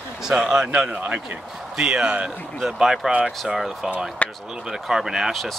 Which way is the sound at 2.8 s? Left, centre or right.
Centre.